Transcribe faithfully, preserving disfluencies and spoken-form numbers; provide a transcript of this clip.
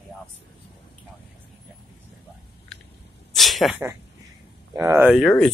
Officers or the county has any deputies nearby. Uh, you're.